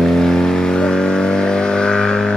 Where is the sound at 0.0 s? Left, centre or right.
Centre.